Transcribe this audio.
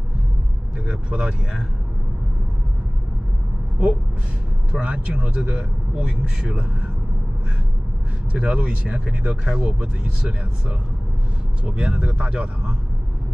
这个葡萄田。哦，突然进入这个乌云区了。这条路以前肯定都开过不止一次两次了。左边的这个大教堂。